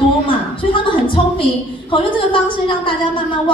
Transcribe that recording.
多嘛，所以他们很聪明，好，用这个方式让大家慢慢忘。